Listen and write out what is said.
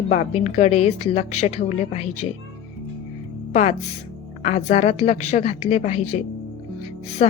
बाबींकडेच लक्ष ठेवले पाहिजे. 5. आजारात लक्ष घातले पाहिजे. 6.